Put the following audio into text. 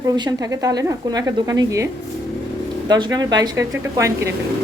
Provision থাকে তাহলে না কোনো একটা দোকানে গিয়ে 10 গ্রামের 22 ক্যারেটের একটা কয়েন কিনে ফেলুন।